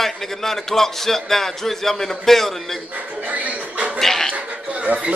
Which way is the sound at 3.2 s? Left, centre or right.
Right.